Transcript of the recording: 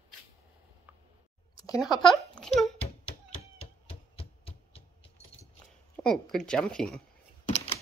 Can I hop on? Come on. Oh, good jumping.